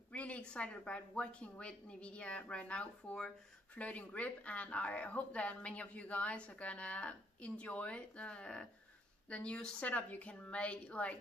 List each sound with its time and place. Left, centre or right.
0.1 s speech: centre